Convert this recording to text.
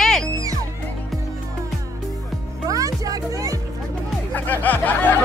Run, Jackson!